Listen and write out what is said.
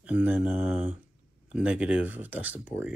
And then negative, if that's the Boreus.